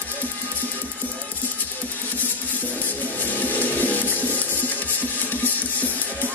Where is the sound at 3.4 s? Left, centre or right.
Left.